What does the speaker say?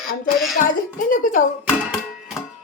आमच्याकडे काजू नको जाऊ.